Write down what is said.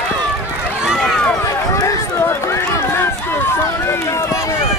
Mr. Shawnee.